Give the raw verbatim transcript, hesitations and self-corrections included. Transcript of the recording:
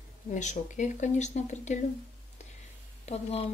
В мешок я их, конечно, определю под лампу.